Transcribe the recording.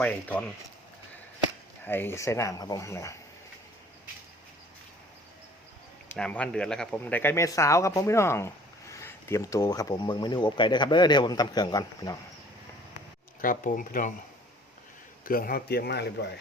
ไปตอน ไอ้ใส่น้ำครับผมนะ น้ำพันเดือดแล้วครับผมได้ไก่เมสาวครับผมพี่น้อง เตรียมตัวครับผมเมืองเมนูอบไก่ด้วยครับเด้อเดี๋ยวผมตำเครื่องก่อนพี่น้อง ครับผมพี่น้อง เครื่องเขาเตรียมมาเรียบร้อย